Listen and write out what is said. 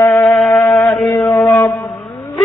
ربكما.